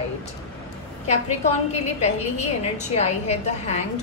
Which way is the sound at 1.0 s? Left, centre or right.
Centre.